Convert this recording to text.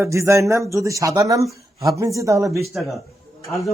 Design নেন, যদি সাদা নেন হাফ ইঞ্চি তাহলে 20 টাকা। আর।